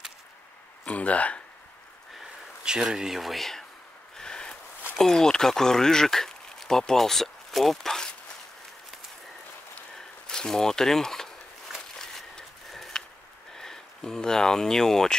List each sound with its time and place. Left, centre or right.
0.8 s speech: left
2.6 s speech: centre
4.2 s a sound: centre
4.9 s speech: centre
9.9 s a sound: centre
13.6 s speech: centre